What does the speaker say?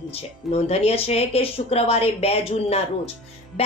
છે. નોંધનીય છે કે શુક્રવારે 2 જૂનના રોજ.